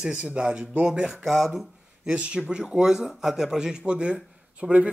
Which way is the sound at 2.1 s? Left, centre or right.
Right.